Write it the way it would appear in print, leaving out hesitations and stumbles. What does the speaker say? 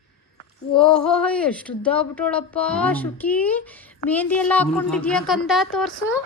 ಓಹೋ, ಎಷ್ಟು ಉದ್ದ ಆಗ್ಬಿಟ್ಟೋಳಪ್ಪ ಶುಕಿ. ಮೆಹಂದಿ ಎಲ್ಲ ಹಾಕೊಂಡಿದ್ಯಾ ಕಂದ? ತೋರ್ಸು.